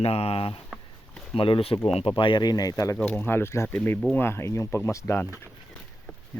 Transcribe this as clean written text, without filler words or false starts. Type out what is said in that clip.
Na malulusog po ang papaya rin ay talaga hong halos lahat ay may bunga inyong pagmasdan.